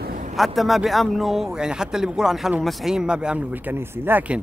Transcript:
حتى ما بيامنوا، يعني حتى اللي بيقولوا عن حالهم مسيحيين ما بيامنوا بالكنيسة. لكن.